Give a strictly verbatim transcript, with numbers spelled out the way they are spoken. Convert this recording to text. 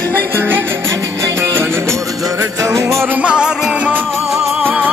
ઘનઘોર જર ચંવર મારું.